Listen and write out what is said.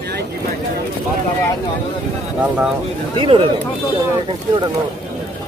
লালটা তিন।